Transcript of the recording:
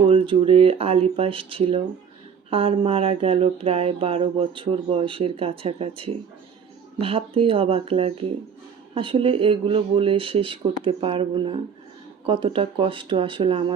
কোল জুড়ে আলিপাশ ছিল, আর মারা গেল প্রায় 12 বছর বয়সের কাছাকাছি। ভাবতেই অবাক লাগে। আসলে এগুলো বলে শেষ করতে পারবো না, কতটা কষ্ট আসলে আমার।